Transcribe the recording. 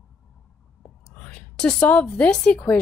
To solve this equation,